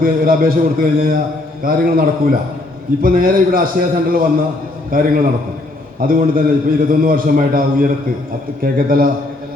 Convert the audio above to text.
ഒരു അപേക്ഷ കൊടുത്തു കഴിഞ്ഞ് കഴിഞ്ഞാൽ കാര്യങ്ങൾ നടക്കൂല. ഇപ്പം നേരെ ഇവിടെ അക്ഷയ സെന്ററിൽ വന്ന കാര്യങ്ങൾ നടക്കും. അതുകൊണ്ട് തന്നെ ഇപ്പോൾ 21 വർഷമായിട്ട് ആ ഉയരത്ത് കേക്കത്തല.